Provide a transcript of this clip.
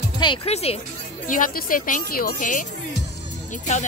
Hey, Chrissy, you have to say thank you, okay? You tell them.